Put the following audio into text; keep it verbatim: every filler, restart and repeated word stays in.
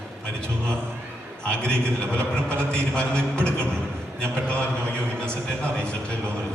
മരിച്ചു എന്ന് ആഗ്രഹിക്കുന്നില്ല. പലപ്പോഴും പല തീരുമാനങ്ങളും ഇപ്പം എടുക്കുമ്പോഴും ഞാൻ പെട്ടെന്ന് ആലോചിക്കും, അയ്യോ, ഇന്നസെന്റ് എന്നെ അറിയിച്ചിട്ടില്ലല്ലോ എന്ന്.